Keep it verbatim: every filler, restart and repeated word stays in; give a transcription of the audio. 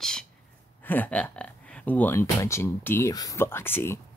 One punch indeed, Foxy.